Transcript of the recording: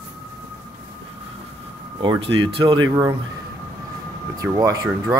Over to the utility room with your washer and dryer.